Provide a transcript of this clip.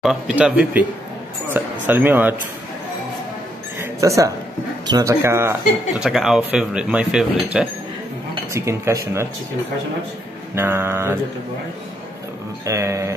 Oh, Pita vipi? Salimia watu. Sasa tunataka our favorite, my favorite, eh? Chicken cashew nut. Chicken cashew nut. Na Vegetable rice.